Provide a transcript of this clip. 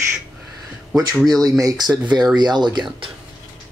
Which really makes it very elegant.